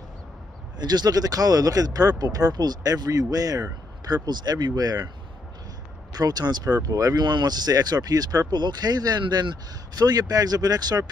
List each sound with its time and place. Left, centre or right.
0.7 s speech: right
4.1 s speech: right
6.1 s speech: right
6.8 s speech: right
7.2 s speech: right
9.2 s speech: right
9.9 s speech: right